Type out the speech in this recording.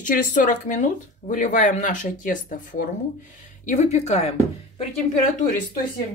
Через 40 минут выливаем наше тесто в форму и выпекаем при температуре 170.